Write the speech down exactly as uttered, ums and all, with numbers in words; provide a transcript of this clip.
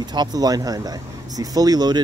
Top of the line Hyundai. It's the fully loaded.